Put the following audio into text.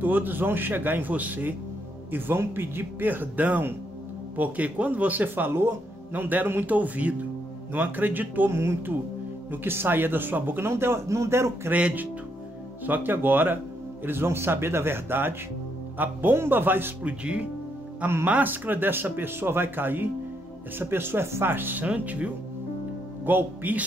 Todos vão chegar em você e vão pedir perdão, porque quando você falou, não deram muito ouvido, não acreditou muito no que saía da sua boca, não deram crédito. Só que agora eles vão saber da verdade, a bomba vai explodir, a máscara dessa pessoa vai cair. Essa pessoa é farsante, viu? Golpista.